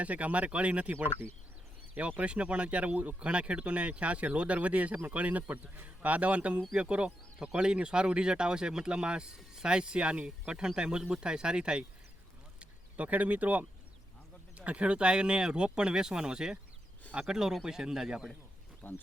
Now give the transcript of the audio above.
છે કે અમારે કળી નથી પડતી, એવો પ્રશ્ન પણ અત્યારે ઘણા ખેડૂતોને ખ્યાલ છે. લોદર વધી છે પણ કળી નથી પડતી. તો આ દવાનો તમે ઉપયોગ કરો તો કળીનું સારું રિઝલ્ટ આવે છે. મતલબ આ સાઇઝ છે આની કઠણ થાય, મજબૂત થાય, સારી થાય. તો ખેડૂત મિત્રો, આ ખેડૂત આને રોપ પણ વેચવાનો છે. આ કેટલો રોપ છે અંદાજે આપણે?